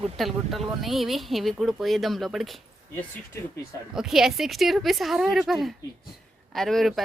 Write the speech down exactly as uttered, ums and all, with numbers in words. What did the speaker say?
గుట్టలు గుట్టలు ఉన్నాయి ఇవి. ఇవి కూడా పోయేద్దాం లోపలికి. ये sixty rupees sari. Okay, sixty rupees, అరవై రూపాయలు. అరవై రూపాయలు.